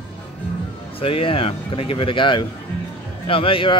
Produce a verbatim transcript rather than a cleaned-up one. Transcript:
So yeah, I'm gonna give it a go. Oh mate, you're